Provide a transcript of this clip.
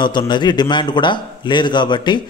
అవుతున్నది, డిమాండ్ కూడా లేదు కాబట్టి.